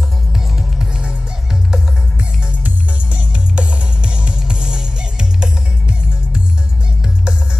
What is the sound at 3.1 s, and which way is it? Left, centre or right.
Music, right.